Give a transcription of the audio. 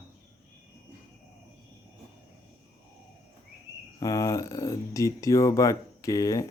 দ্বিতীয় বাক্যে।